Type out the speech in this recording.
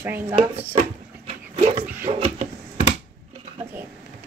Spraying off. Okay.